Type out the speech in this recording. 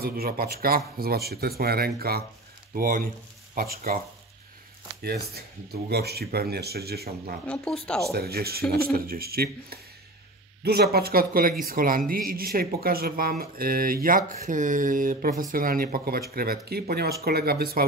Duża paczka. Zobaczcie, to jest moja ręka, dłoń, paczka jest długości pewnie 60 na No pół stołu. 40 na 40. Duża paczka od kolegi z Holandii i dzisiaj pokażę Wam, jak profesjonalnie pakować krewetki, ponieważ kolega wysłał.